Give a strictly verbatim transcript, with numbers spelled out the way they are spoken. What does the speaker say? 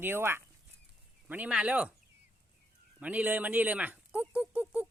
เดียวอ่ะ มานี่มาเร็ว มานี่เลยมานี่เลยมากุ๊กกุ๊กกุ๊กกุ๊ก